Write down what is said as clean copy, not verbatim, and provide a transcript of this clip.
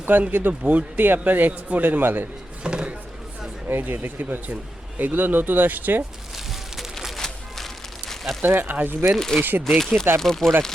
দোকান কিন্তু ভর্তি আপনার এক্সপোর্টের মালের। এই যে দেখতে পাচ্ছেন, এগুলো নতুন আসছে। আপনারা আসবেন, এসে দেখে তারপর প্রোডাক্ট।